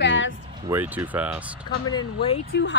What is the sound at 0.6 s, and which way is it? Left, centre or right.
Speech, centre.